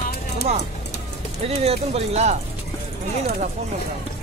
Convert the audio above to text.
ஆமா, ரெடி, நீ எத்தனை போறீங்களா? மீன் வருதா? ஃபோன் பண்ணுறேன்.